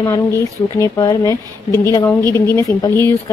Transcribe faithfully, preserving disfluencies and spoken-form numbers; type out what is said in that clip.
मारूंगी। सूखने पर मैं बिंदी लगाऊंगी। बिंदी मैं सिंपल ही यूज़ कर।